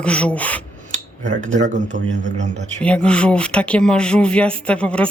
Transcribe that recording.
Żółw. Jak dragon powinien wyglądać. Jak żółw, takie ma żółwiaste po prostu.